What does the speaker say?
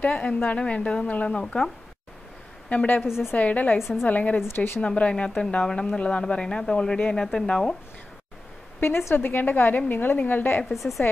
എന്താണ് വേണ്ടതെന്നുള്ളത് നോക്കാം. നമ്മുടെ FSSAIയുടെ ലൈസൻസ് അല്ലെങ്കിൽ രജിസ്ട്രേഷൻ നമ്പർ അതിനകത്ത് ഉണ്ടാവണം എന്നുള്ളതാണ് പറയുന്നത്. അത് ഓൾറെഡി അതിനകത്ത് ഉണ്ടാവും. പിന്നെ ശ്രദ്ധിക്കേണ്ട കാര്യം, നിങ്ങൾ നിങ്ങളുടെ FSSAI.